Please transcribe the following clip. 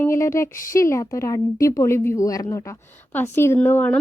ഒരു രക്ഷയില്ലാത്ത ഒരു അടിപൊളി വ്യൂ ആയിരുന്നു കേട്ടോ. ഫസ്റ്റ് ഇരുന്ന് പോകണം.